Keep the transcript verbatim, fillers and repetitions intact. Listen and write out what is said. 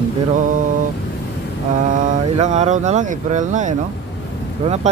Pero uh, ilang araw na lang, April na eh, no? So,